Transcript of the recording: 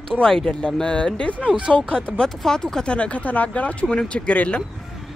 ጥሩ አይደለም። እንዴት ነው ሰው በጥፋቱ ከተናገራችሁ ምንም ችግር የለም።